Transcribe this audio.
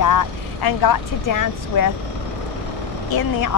At and got to dance with in the